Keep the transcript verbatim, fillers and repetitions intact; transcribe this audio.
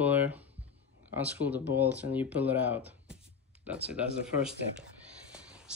Unscrew the bolts and you pull it out. That's it, that's the first step.